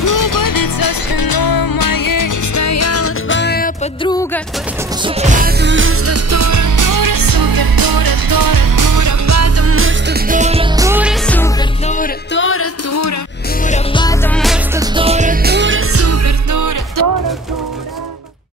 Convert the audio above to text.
Глупо, ведь за спиной моей стояла твоя подруга. Потому что дура, дура, супер, дура, дура, дура. Потому что дура, дура, супер, дура, дура, дура. Дура, потому что дура, дура, супер, дура, дура, дура.